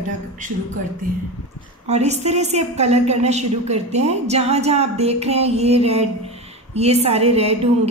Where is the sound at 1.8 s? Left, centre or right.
Centre.